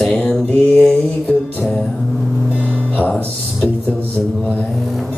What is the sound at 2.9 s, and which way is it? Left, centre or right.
Music, left.